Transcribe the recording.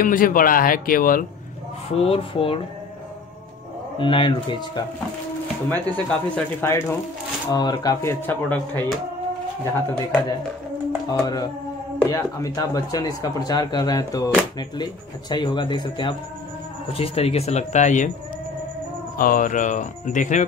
मुझे पड़ा है केवल 449 रुपीज़ का। तो मैं तो इसे काफ़ी सर्टिफाइड हूँ और काफ़ी अच्छा प्रोडक्ट है ये जहाँ तक देखा जाए। और यह अमिताभ बच्चन इसका प्रचार कर रहे हैं तो डेफिनेटली अच्छा ही होगा। देख सकते हैं आप, कुछ इस तरीके से लगता है ये और देखने में।